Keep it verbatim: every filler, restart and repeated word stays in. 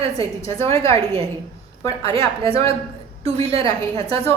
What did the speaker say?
आहे, तिच्याजवळ गाडी आहे. पण अरे, आपल्याजवळ टू व्हीलर आहे ह्याचा जो.